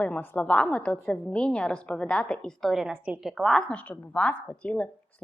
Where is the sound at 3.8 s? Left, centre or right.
Left.